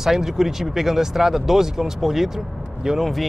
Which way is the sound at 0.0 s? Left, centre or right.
Centre.